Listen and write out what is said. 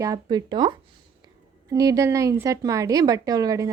Gap ಬಿಟ್ಟು ನೀಡಲ್ನ insert ಮಾಡಿ ಬಟ್ಟೆ ಒಳಗಡೆ.